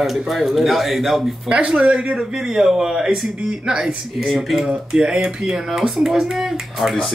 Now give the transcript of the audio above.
They probably let Hey, that would be fun. Actually, they did a video. ACD, not ACDC. AMP. Yeah, AMP and what's the boy's name? RDC.